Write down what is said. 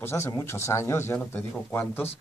Pues hace muchos años, ya no te digo cuántos.